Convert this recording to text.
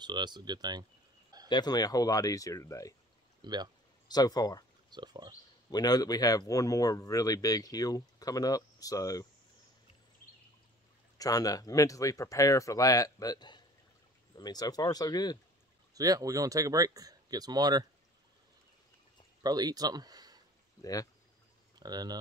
So that's a good thing. Definitely a whole lot easier today. Yeah. So far. So far. We know that we have one more really big hill coming up, so trying to mentally prepare for that, but I mean, so far so good. So yeah, we're gonna take a break, get some water, probably eat something. Yeah. And then